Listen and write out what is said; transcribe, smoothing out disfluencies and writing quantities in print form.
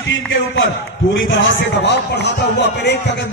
Team के ऊपर पूरी तरह से दबाव बढ़ाता हुआ। फिर एक।